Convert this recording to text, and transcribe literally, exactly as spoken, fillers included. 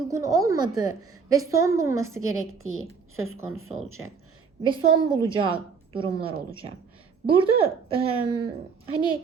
Uygun olmadığı ve son bulması gerektiği söz konusu olacak. Ve son bulacağı durumlar olacak. Burada e, hani.